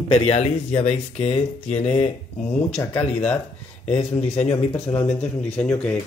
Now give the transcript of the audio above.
Imperialis, ya veis que tiene mucha calidad. Es un diseño, a mí personalmente es un diseño que